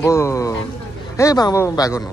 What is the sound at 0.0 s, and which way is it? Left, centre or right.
Speech, centre.